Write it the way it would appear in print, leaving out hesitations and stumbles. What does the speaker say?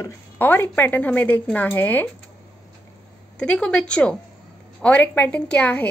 और एक पैटर्न हमें देखना है। तो देखो बच्चों, और एक पैटर्न क्या है।